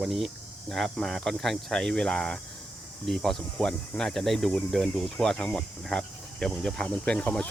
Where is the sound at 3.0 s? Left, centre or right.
Centre.